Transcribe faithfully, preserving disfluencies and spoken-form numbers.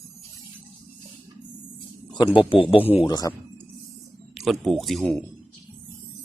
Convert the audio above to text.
คนบ่ปลูกบ่ฮู้ดอกครับ คนปลูกสิฮู้